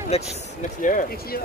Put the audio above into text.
Next year.